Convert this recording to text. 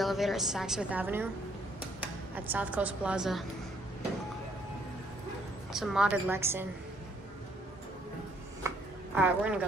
Elevator at Saks Fifth Avenue at South Coast Plaza. It's a modded Lexan. All right, we're gonna go.